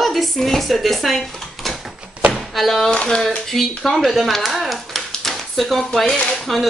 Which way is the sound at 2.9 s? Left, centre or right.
Centre.